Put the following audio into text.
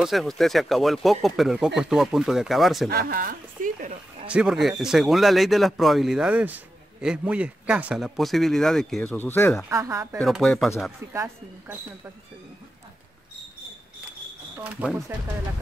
Entonces usted se acabó el coco, pero el coco estuvo a punto de acabársela. Ajá, sí, pero... Sí, porque según la ley de las probabilidades es muy escasa la posibilidad de que eso suceda. Ajá, pero puede pasar. Sí, casi, casi me pasa ese día. Fue un poco cerca de la